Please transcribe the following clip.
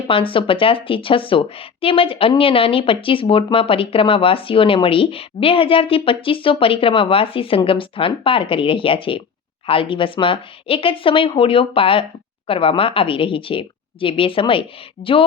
550થી 600 તેમજ અન્ય નાની 25 બોટમાં પરિક્રમાવાસીઓને મળી 2000થી 2500 પરિક્રમાવાસી સંગમ સ્થાન પાર કરી રહ્યા છે. હાલ દિવસમાં એક જ સમય હોડીઓ પાર કરવામાં આવી રહી છે, જે બે સમય જો.